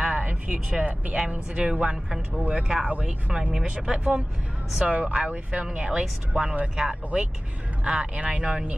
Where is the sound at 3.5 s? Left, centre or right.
Centre.